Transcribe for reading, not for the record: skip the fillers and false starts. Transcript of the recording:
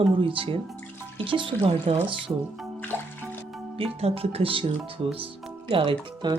Hamuru için 2 su bardağı su, 1 tatlı kaşığı tuz ilave ettikten